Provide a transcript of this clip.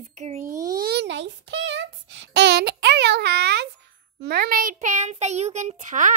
Green, nice pants. And Ariel has mermaid pants that you can tie.